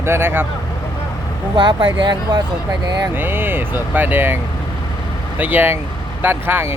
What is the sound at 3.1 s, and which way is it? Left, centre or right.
Speech, right.